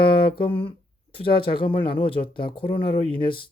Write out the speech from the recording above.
투자 자금을 나누어 줬다. 코로나로 인해.